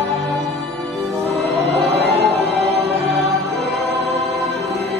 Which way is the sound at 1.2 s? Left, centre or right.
Right.